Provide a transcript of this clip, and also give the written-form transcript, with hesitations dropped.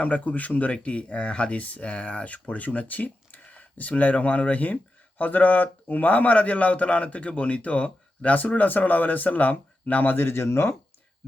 আমরা খুবই সুন্দর একটি হাদিস পড়ে শোনাচ্ছি। বিসমিল্লাহির রহমানির রহিম। হযরত উমামা রাদিয়াল্লাহু তাআলা আনহু থেকে বর্ণিত, রাসূলুল্লাহ সাল্লাল্লাহু আলাইহি সাল্লাম নামাজের জন্য